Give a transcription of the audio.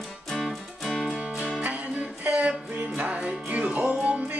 And every night you hold me.